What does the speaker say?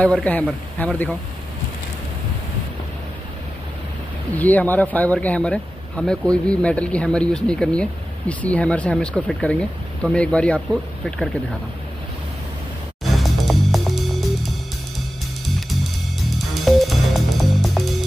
Fibre का hammer दिखाओ। ये हमारा फाइबर का हैमर है। हमें कोई भी मेटल की हैमर यूज़ नहीं करनी है, इसी हैमर से हम इसको फिट करेंगे। तो मैं एक बारी आपको फिट करके दिखाता हूँ।